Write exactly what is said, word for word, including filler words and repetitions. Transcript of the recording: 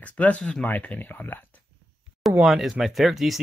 But that's just my opinion on that. Number one is my favorite D C.